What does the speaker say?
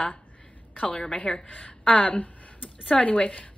Color of my hair. So anyway,